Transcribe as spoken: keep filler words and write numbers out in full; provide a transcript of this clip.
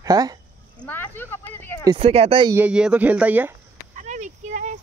है इससे कहता है ये ये तो खेलता ही है। अरे विक्की।